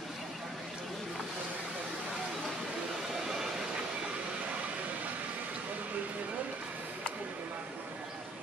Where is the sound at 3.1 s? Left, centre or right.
Centre.